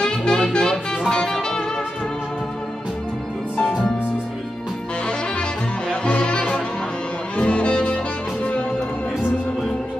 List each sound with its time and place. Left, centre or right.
0.0 s music: centre
3.5 s music: centre
6.0 s music: left